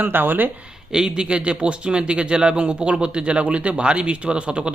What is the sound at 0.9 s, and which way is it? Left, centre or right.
Speech, centre.